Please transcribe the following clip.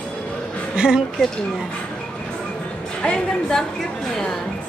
Ang cute niya. Ay, ang ganda. Ang cute niya.